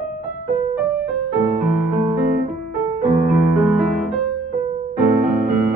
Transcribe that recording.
(no speech)